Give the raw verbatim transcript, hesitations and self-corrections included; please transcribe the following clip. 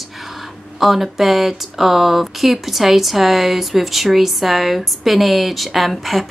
on a bed of cubed potatoes with chorizo, spinach and pepper.